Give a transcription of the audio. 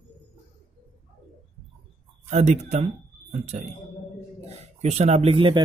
अधिकतम ऊंचाई। क्वेश्चन आप लिख लें।